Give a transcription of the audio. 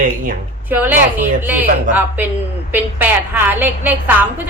ขอีหยัง เที่ยวแรกนี่เลข เป็น 85 เลข 3 คือ